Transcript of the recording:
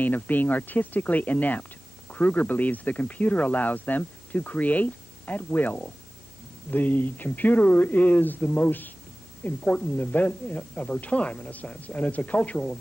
Of being artistically inept, Kruger believes the computer allows them to create at will. The computer is the most important event of our time, in a sense, and it's a cultural